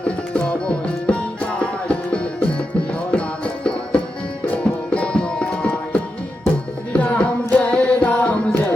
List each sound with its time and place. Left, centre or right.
0.0 s music: left